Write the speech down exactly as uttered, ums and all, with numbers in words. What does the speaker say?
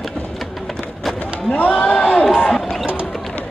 Nice!